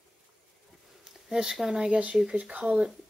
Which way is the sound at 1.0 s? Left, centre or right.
Centre.